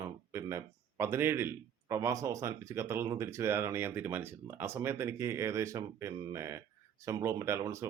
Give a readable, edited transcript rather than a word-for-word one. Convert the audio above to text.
പിന്നെ 17-ൽ പ്രവാസം അവസാനിപ്പിച്ച് ഖത്തറിൽ നിന്ന് തിരിച്ചു വരാനാണ് ഞാൻ തീരുമാനിച്ചിരുന്നത്. ആ സമയത്ത് എനിക്ക് ഏകദേശം പിന്നെ ശമ്പളവും മറ്റ് അലവൻസും.